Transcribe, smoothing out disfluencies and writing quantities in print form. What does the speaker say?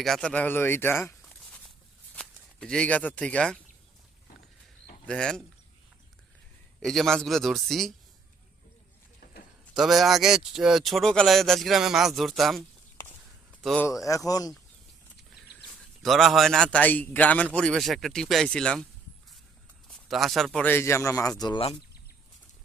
গাতাটা হলো এইটা, এই যে এই গাতার থেকে দেখেন এই যে মাছগুলো ধরছি। তবে আগে ছোটোকালে দেশগ্রামে মাছ ধরতাম, তো এখন ধরা হয় না, তাই গ্রামের পরিবেশে একটা টিপে আইছিলাম। তো আসার পরে এই যে আমরা মাছ ধরলাম।